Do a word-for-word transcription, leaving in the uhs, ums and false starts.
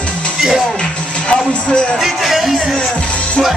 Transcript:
Yeah. Yo, how we said? D J We said.